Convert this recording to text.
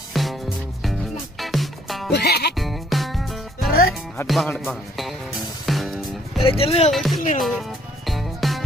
हट बाहर बाहर। अरे चलने आओ, चलने आओ।